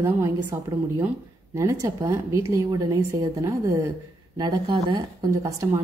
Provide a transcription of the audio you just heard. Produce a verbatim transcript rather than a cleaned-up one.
தான் வாங்கி சாப்பிட முடியும். நினச்சப்ப வீட்லேயே உடனே செய்யறதுனா அது நடக்காத கொஞ்சம் கஷ்டமான.